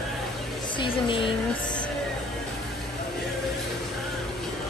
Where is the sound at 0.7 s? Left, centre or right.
Centre.